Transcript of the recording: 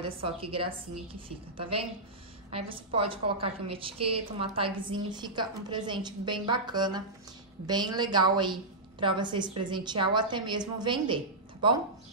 Olha só que gracinha que fica, tá vendo? Aí você pode colocar aqui uma etiqueta, uma tagzinha, fica um presente bem bacana, bem legal aí pra vocês presentear ou até mesmo vender, tá bom?